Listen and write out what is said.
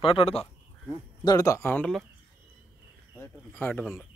പേട്ട എടുത്താ? ഇതെടുത്താ? ആ ഉണ്ടല്ലോ, ആ ഇട്ടിട്ടുണ്ട്.